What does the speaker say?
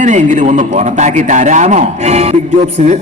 എങ്ങനെയെങ്കിലും ഒന്ന് പുറത്താക്കി തരാമോ? ബിഗ് ജോബ്സിന്.